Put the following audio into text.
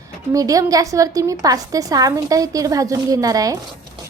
Medium गॅसवरती मी 5 ते 6 मिनटं हे तीळ भाजून घेणार आहे.